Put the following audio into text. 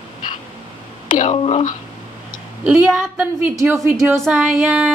Ya Allah. Lihatin video-video saya.